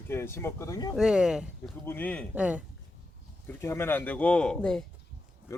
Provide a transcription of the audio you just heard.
이렇게 심었거든요. 네. 근데 그분이 네. 그렇게 하면 안 되고 네.